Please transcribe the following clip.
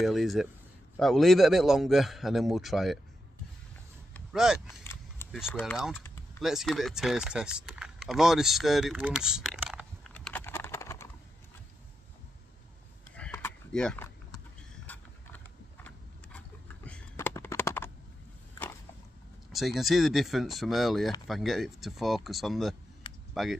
Really, is it? Right, we'll leave it a bit longer and then we'll try it. Right, this way around. Let's give it a taste test. I've already stirred it once. Yeah. So you can see the difference from earlier, if I can get it to focus on the bag.